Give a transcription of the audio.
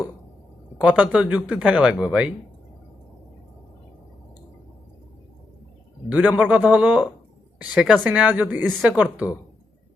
কথা তো যুক্তি থাকা লাগবে ভাই। দুই নম্বর কথা হলো, শেখ হাসিনা যদি ইচ্ছা করত।